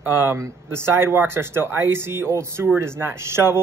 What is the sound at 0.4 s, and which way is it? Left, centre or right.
Speech, right.